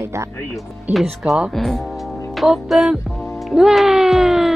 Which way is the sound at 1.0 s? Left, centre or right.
Centre.